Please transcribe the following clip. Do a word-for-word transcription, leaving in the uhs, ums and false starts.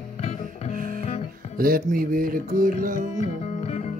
Let me be the good Lord.